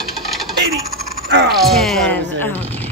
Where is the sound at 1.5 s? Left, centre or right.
Centre.